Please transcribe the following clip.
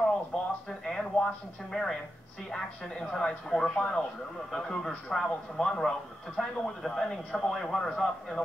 Charles Boston and Washington Marion see action in tonight's quarterfinals. The Cougars travel to Monroe to tangle with the defending AAA runners-up in the